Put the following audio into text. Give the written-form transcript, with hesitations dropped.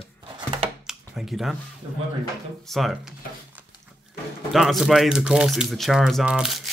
Thank you, Dan. You're very welcome. So, Darkness Ablaze, of course, is the Charizard.